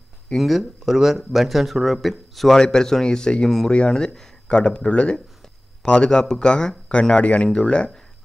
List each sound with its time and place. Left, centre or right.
0.4 s speech: centre
2.6 s speech: centre